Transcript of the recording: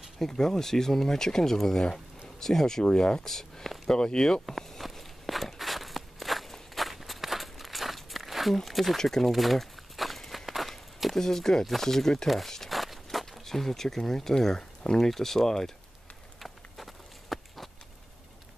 I think Bella sees one of my chickens over there. See how she reacts. Bella, heel. There's a chicken over there. But this is good. This is a good test. See the chicken right there, underneath the slide.